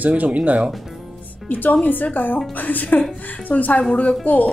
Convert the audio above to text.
이점이 좀 있나요? 이점이 있을까요? 저는 잘 모르겠고.